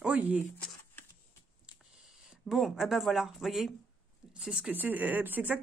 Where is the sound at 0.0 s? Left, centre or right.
Right.